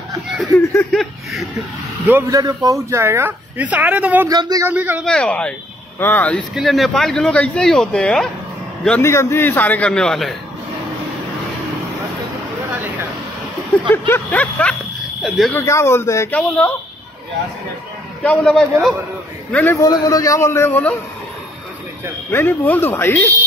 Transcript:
2 minute में पहुंच जाएगा। इशारे तो बहुत गंदी गंदी करते हैं भाई। हाँ, इसके लिए नेपाल के लोग ऐसे ही होते हैं, गंदी गंदी इशारे करने वाले। देखो क्या बोलते हैं, क्या बोल रहे हो, क्या बोला भाई, बोलो। नहीं नहीं बोलो बोलो, क्या बोल रहे हो बोलो। नहीं नहीं बोल दो भाई।